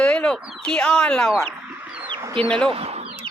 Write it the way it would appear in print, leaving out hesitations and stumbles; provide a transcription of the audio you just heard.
ยลูกขี้อ้อนเราอ่ะ กินไหมลูก